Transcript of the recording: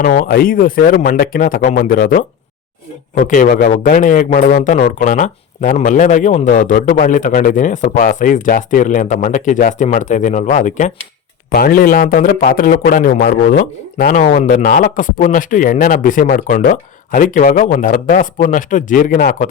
ನಾನು 5 ಸೇರು ಮಂಡಕ್ಕಿನ ತಗೊಂಬಂದಿರೋದು. ಓಕೆ, ಇವಾಗ ಒಗ್ಗರಣೆ ಹೇಗೆ ಮಾಡೋದು ಅಂತ ನೋಡ್ಕೊಳ್ಳೋಣ. ನಾನು ಮೊದಲನೇದಾಗಿ ಒಂದು ದೊಡ್ಡ ಬಾಣಲಿ ತಗೊಂಡಿದ್ದೀನಿ. ಸ್ವಲ್ಪ ಸೈಜ್ ಜಾಸ್ತಿ ಇರಲಿ ಅಂತ, ಮಂಡಕ್ಕಿ ಜಾಸ್ತಿ ಮಾಡ್ತಾ ಇದ್ದೀನಲ್ವ, ಅದಕ್ಕೆ. ಬಾಣಲಿ ಇಲ್ಲ ಅಂತಂದರೆ ಪಾತ್ರೆಲೂ ಕೂಡ ನೀವು ಮಾಡ್ಬೋದು. ನಾನು ಒಂದು 4 ಸ್ಪೂನಷ್ಟು ಎಣ್ಣೆನ ಬಿಸಿ ಮಾಡಿಕೊಂಡು ಅದಕ್ಕೆ ಇವಾಗ ಒಂದು ಅರ್ಧ ಸ್ಪೂನಷ್ಟು ಜೀರಿಗೆನ ಹಾಕೋತಾ.